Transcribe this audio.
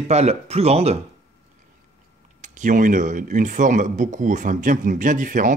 Sépales plus grandes, qui ont une forme beaucoup, enfin bien, bien différente.